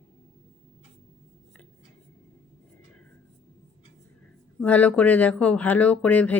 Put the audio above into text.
ভালো করে দেখো, ভালো করে।